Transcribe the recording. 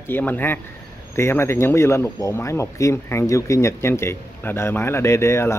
Chị em mình ha. Thì hôm nay thì Nhân mới lên một bộ máy mộc kim hàng Yuki Nhật nha anh chị, là đời máy là DDL.